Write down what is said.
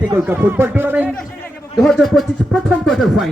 Gold cup football tournament 2025 প্রথম quarter final.